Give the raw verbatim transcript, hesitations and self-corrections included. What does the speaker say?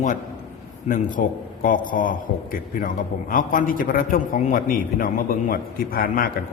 งวด หนึ่งหกกคหกเจ็ดพี่น้องครับผมเอาก่อนที่จะไปรับชมของงวดนี้พี่น้องมาเบิ่งงวดที่ผ่านมากัน.